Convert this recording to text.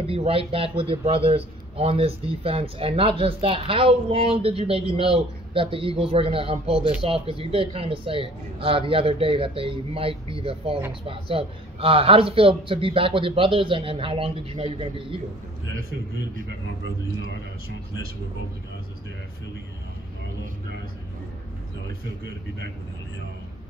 Be right back with your brothers on this defense. And not just that, how long did you maybe know that the Eagles were going to pull this off? Because you did kind of say it the other day that they might be the falling spot. So how does it feel to be back with your brothers, and how long did you know you were going to be Eagle? Yeah, it feels good to be back with my brother. You know, I got a strong connection with both of the guys that's there at Philly, and I love the guys, and it felt good to be back with them. And,